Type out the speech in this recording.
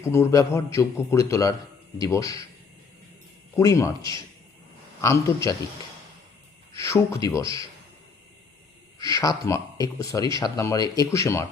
পুনর্ব্যবহারযোগ্য করে তোলার দিবস। 20 মার্চ আন্তর্জাতিক সুখ দিবস। 7 নম্বরে 21শে মার্চ।